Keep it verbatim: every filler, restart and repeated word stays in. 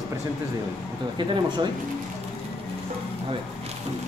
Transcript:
Presentes de hoy. Entonces, ¿qué tenemos hoy? A ver.